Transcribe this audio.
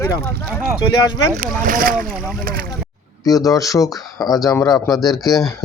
গ্রাম চলে আসবেন। প্রিয় দর্শক, আজ আমরা আপনাদেরকে